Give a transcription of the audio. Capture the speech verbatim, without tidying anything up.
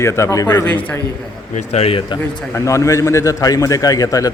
येतं आपली veg proper veg थाळी एक आहे. व्हेज थाळी येतं. व्हेज थाळी. आणि नॉनव्हेजमध्ये जर थाळीमध्ये काय घेता आलं?